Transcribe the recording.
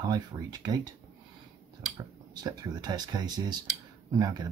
For each gate. So step through the test cases. We now get a